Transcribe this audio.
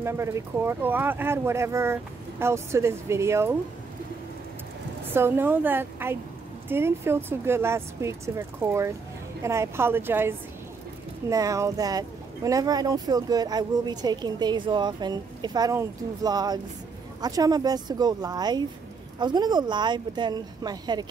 Remember to record, or I'll add whatever else to this video. So know that I didn't feel too good last week to record, and I apologize now that whenever I don't feel good, I will be taking days off, and if I don't do vlogs, I'll try my best to go live. I was gonna go live, but then my headache.